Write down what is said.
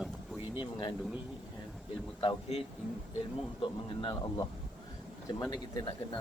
Buku ini mengandungi ilmu tauhid, ilmu untuk mengenal Allah. Macam mana kita nak kenal?